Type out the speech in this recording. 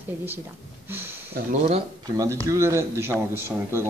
Felicità. E allora, prima di chiudere, diciamo che sono i tuoi